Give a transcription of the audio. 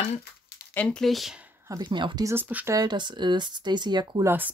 Dann endlich habe ich mir auch dieses bestellt. Das ist Stacey Yakula.